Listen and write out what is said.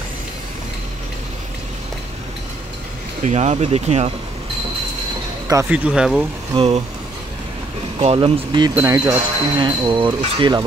तो यहाँ पे देखें आप, काफ़ी जो है वो कॉलम्स भी बनाए जा चुके हैं और उसके अलावा।